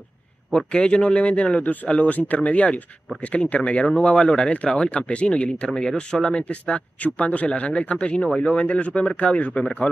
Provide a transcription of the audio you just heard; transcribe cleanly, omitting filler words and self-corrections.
¿Por qué ellos no le venden a los intermediarios? Porque es que el intermediario no va a valorar el trabajo del campesino y el intermediario solamente está chupándose la sangre del campesino, va y lo vende en el supermercado y el supermercado